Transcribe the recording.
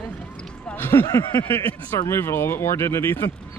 It started moving a little bit more, didn't it, Ethan?